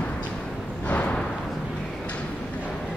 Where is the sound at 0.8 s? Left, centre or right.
Left.